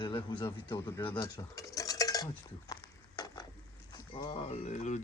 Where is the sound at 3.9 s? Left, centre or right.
Centre.